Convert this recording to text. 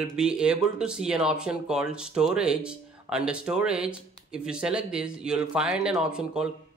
You'll be able to see an option called storage. Under storage, if you select this, you'll find an option called